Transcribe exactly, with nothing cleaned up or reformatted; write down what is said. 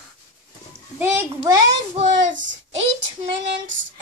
Big Red was eight minutes.